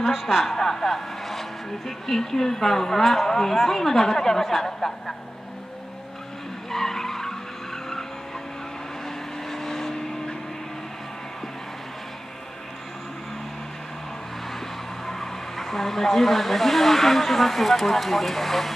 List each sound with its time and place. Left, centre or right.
0.0 s speech: centre
6.7 s skidding: centre
9.0 s vehicle: centre
15.0 s speech: centre